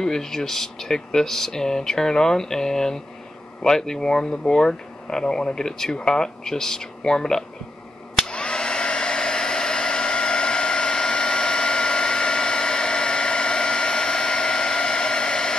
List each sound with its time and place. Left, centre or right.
0.0 s speech: centre
8.2 s hair dryer: left